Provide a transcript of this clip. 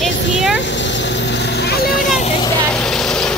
Is here. Hi, Luna. There's Daddy.